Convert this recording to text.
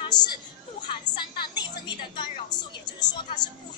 它是不含三大内分泌的干扰素，也就是说它是不。